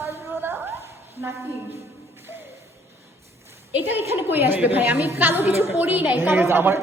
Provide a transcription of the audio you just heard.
নাকি এটা এখানে কই আসবে ভাই? আমি কালো কিছু পরি নাই, কালো। আমার।